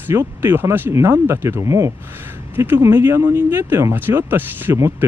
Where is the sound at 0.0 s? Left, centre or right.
Right.